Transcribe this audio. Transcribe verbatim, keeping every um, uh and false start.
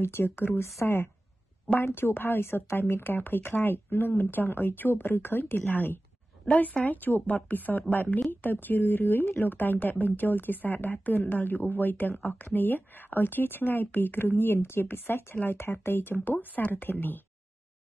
ជាគ្រួសារបានជួបហើយសុទ្ធតែមានការភ័យខ្លាច និងមិនចង់ឲ្យជួបឬឃើញទៀតឡើយ។ ដោយសារជួបបទពិសោធន៍បែបនេះ ទៅជារឿយៗលោកតែងតែបញ្ចូលជាសារដាស់តឿនដល់យុវវ័យទាំងអស់គ្នាឲ្យជៀសឆ្ងាយពីគ្រឿងញៀន ជាពិសេសឆ្លើយថាទេចំពោះសារធាតុនេះ។